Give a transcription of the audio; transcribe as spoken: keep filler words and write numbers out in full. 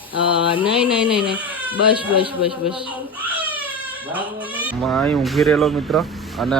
નહીં નહીં નહીં નહીં, બસ બસ બસ બસ. અહીં ઊંઘી રહેલો મિત્ર અને.